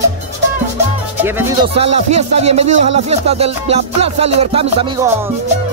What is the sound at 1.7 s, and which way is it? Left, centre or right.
Speech, right.